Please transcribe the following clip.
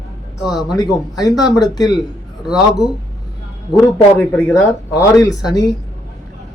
மன்னிக்கவும், ஐந்தாம் இடத்தில் ராகு குரு பார்வை பெறுகிறார். ஆறில் சனி.